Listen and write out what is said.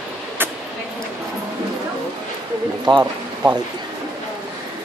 مطار باري.